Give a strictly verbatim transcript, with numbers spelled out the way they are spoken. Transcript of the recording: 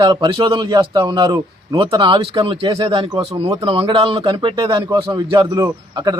పరిశోధనలు చేస్తూ ఉన్నారు. నూతన ఆవిష్కరణలు చేసేదానికోసం, నూతన వంగడాలను కనిపెట్టేదానికోసం విద్యార్థులు అక్కడ.